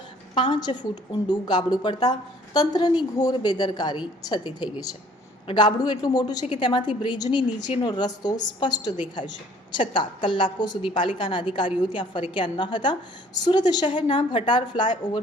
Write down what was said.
5 ફૂટ ઊંડું ગાબડું પડતા તંત્રની ઘોર બેદરકારી છતી થઈ ગઈ છે. ગાબડું એટલું મોટું છે કે તેમાંથી બ્રિજની નીચેનો રસ્તો સ્પષ્ટ દેખાય છે, છતાં કલાકો સુધી પાલિકાના અધિકારીઓ ત્યાં ફરક્યા ન હતા. સુરત શહેરના ભટાર ફ્લાયઓવર.